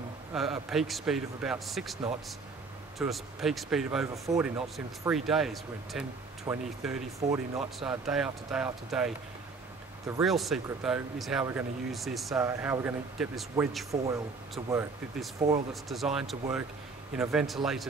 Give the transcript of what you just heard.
A peak speed of about 6 knots to a peak speed of over 40 knots in 3 days. We went 10, 20, 30, 40 knots day after day after day. The real secret though is how we're going to use this, how we're going to get this wedge foil to work. This foil that's designed to work in a ventilated